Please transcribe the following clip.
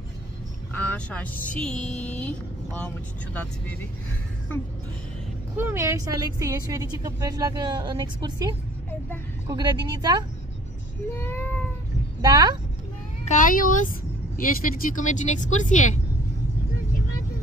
Așa, și... Mamă, ce ciudat se vede. Cum ești, Alexei? Ești fericit că mergi în excursie? Da. Cu grădinița? Da. Da? Caius, ești fericit că mergi în excursie?